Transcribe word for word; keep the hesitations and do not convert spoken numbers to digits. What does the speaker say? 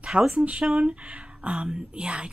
Tausendschön. Um, yeah, I